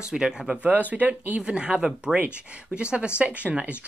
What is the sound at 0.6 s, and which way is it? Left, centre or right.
Speech, right.